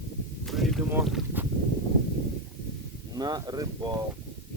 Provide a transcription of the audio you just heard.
Прийдемо на рибалку.